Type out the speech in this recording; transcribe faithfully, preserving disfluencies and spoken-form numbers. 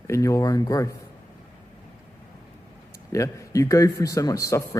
in your own growth. Yeah? You go through so much suffering.